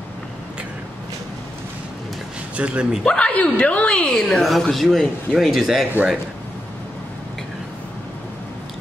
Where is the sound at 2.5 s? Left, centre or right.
Right.